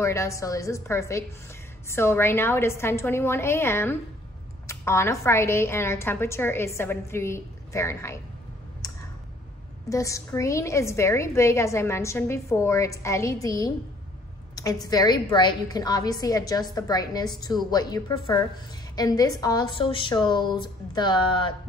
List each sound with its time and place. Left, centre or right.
0.0 s a woman's voice: centre
8.8 s tick: centre
9.8 s a woman's voice: centre